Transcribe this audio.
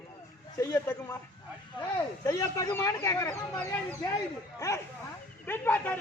செய்ய தகுமா? செய்ய தகுமான்னு கேக்குறேன்.